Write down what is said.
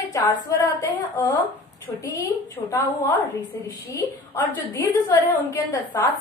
4 स्वर आते हैं, अ, छोटी ई, छोटा उ और री से ऋषि। और जो दीर्घ स्वर है उनके अंदर 7।